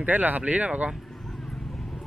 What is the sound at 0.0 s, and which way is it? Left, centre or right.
Speech, right.